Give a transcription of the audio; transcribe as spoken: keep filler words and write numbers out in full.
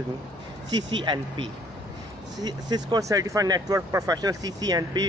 C C N P, Cisco Certified Network Professional, C C N P.